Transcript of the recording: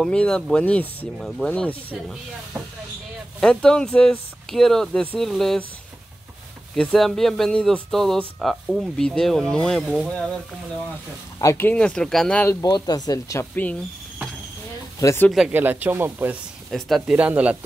Comidas buenísimas, buenísimas. Entonces quiero decirles que sean bienvenidos todos a un video nuevo. Voy a ver cómo le van a hacer. Aquí en nuestro canal Botas el Chapín. Resulta que la choma pues está tirando la